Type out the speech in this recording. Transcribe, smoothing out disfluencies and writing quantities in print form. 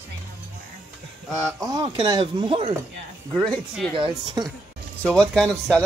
Oh, can I have more? Yeah. Great, see you guys. So what kind of salad?